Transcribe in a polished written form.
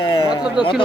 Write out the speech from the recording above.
Matlab Dakshin.